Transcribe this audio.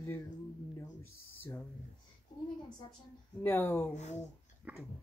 No, sir. Can you make an exception? No.